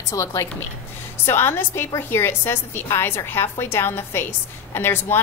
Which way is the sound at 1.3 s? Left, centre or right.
Left.